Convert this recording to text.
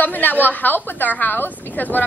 Something that will help with our house, because what